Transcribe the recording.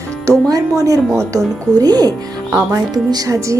তোমার মনের মতন করে আমায় তুমি সাজিয়ে।